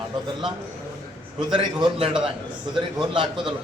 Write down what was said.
ಮಾಡೋದಿಲ್ಲ. ಕುದುರೆಗೆ ಹುಲ್ಲು ಹಿಡ್ದಂಗೆ, ಕುದುರೆಗೆ ಹುಲ್ಲು ಹಾಕೋದಿಲ್ಲ.